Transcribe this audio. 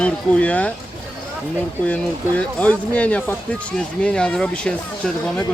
Nurkuje, nurkuje, nurkuje. Oj, zmienia, faktycznie zmienia, robi się z czerwonego.